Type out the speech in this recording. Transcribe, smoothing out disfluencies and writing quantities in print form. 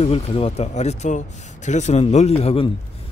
가져왔다. 아리스토텔레스는 논리학은